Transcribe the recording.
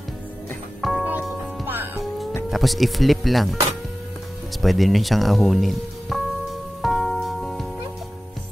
Tapos i-flip lang. Tapos pwede rin siyang ahunin.